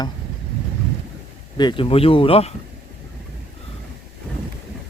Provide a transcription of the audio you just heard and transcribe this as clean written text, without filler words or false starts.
เบรกจนบ่อยู่เนาะ.